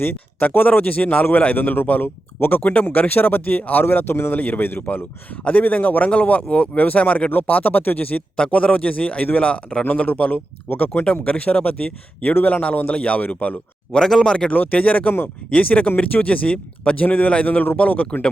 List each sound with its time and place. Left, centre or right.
0.0 s a man's voice: left
4.4 s a man's voice: left
8.4 s a man's voice: centre
13.9 s speech: centre
14.5 s a man's voice: left